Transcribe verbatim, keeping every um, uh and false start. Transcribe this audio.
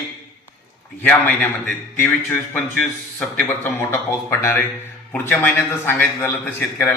ह्या महिन्यामध्ये तेवीस, चोवीस, पंचवीस सप्टेंबरचा मोठा पाऊस पडणार आहे. पुढच्या महिन्यात जर सांगायचं झालं तर शेतकऱ्याला.